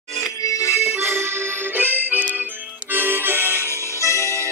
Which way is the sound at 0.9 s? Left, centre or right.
Right.